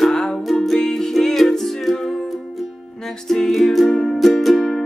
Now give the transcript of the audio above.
I will be here too, next to you.